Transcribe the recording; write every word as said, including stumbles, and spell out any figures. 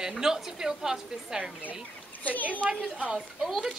Not to feel part of this ceremony. So if I could ask all the